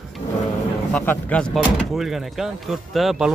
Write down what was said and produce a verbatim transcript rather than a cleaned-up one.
Faqat gaz ballon qo'yilgan ekan, to'rtta ballon.